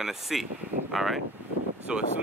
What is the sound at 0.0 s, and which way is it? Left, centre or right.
Speech, centre.